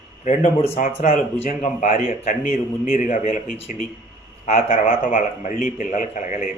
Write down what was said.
2-3 సంవత్సరాలు భుజంగం భార్య కన్నీరు మున్నీరుగా విలపించింది. ఆ తర్వాత వాళ్ళకు మళ్ళీ పిల్లలు కలగలేదు.